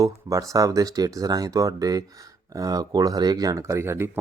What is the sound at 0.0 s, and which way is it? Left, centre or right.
Speech, right.